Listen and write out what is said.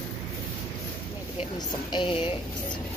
Need to get me some eggs.